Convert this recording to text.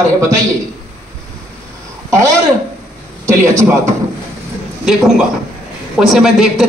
है, बताइए। और चलिए अच्छी बात है, देखूंगा। वैसे मैं देखते।